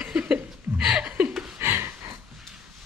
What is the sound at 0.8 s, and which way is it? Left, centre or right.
Chuckle, centre.